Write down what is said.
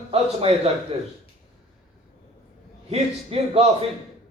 Açmayacaktır. Hiçbir gafil.